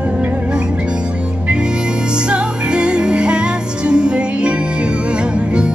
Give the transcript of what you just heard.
Something has to make you run.